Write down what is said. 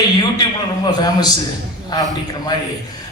யூடியூப்ல ரொம்ப ஃபேமஸ்ஸு அப்படிங்கிற மாதிரி.